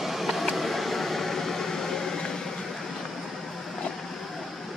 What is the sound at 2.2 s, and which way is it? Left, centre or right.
Vehicle, centre.